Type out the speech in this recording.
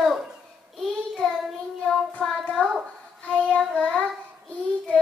Ite minyong phatüoh, hüyange ite.